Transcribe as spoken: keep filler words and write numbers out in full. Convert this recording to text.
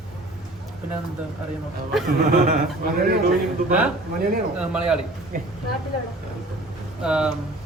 പിന്നെ എന്താ അറിയണോ? ആ? മലയാളി. Um,